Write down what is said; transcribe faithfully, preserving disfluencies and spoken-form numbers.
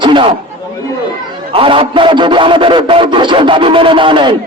না। আর আপনারা যদি আমাদের এই পঁয়ত্রিশের দাবি মেনে না নেন।